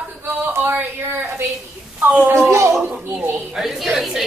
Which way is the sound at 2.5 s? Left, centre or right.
Right.